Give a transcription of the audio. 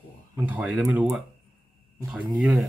มันถอยเลยไม่รู้อ่ะ มันถอยงี้เลยอะ